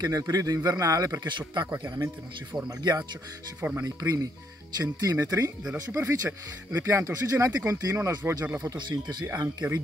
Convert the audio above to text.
Nel periodo invernale, perché sott'acqua chiaramente non si forma il ghiaccio, si forma nei primi centimetri della superficie, le piante ossigenanti continuano a svolgere la fotosintesi anche